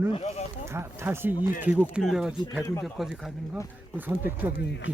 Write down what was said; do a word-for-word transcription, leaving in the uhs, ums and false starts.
다, 다시 이 계곡길로 해가지고 백운재까지 가는가 그 선택적인 길.